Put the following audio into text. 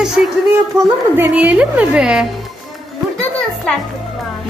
Şeklini yapalım mı? Deneyelim mi be? Burada da ıslaklık var.